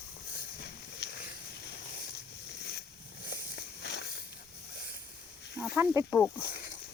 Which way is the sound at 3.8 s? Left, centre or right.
Left.